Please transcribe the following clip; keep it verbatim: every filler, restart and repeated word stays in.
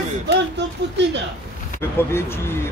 Dość do Putina! Wypowiedzi.